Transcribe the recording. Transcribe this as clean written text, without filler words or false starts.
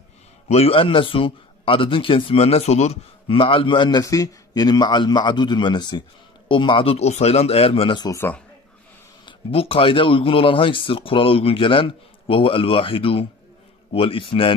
Ve yuennesu, adedin kendisi müennes olur. Ma'al müennesi, yani ma'al ma'dudul müennesi. O ma'dud, o sayılan da eğer müennes olsa. Bu kaide uygun olan hangisidir? Kurala uygun gelen ve huve el vahidu vel ithnani.